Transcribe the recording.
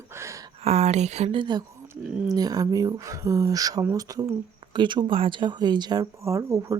আর এখানে দেখো আমি সমস্ত কিছু ভাজা হয়ে যাওয়ার পর উপর।